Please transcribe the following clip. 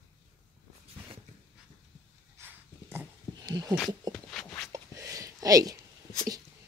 Hey.